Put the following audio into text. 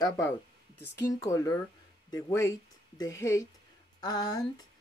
About the skin color, the weight, the height, and